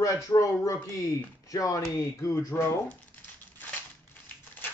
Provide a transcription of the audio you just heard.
Retro rookie, Johnny Gaudreau.